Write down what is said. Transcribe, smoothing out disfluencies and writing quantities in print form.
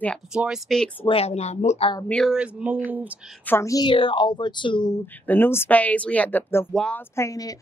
We have the floors fixed. We're having our mirrors moved from here over to the new space. We had the walls painted.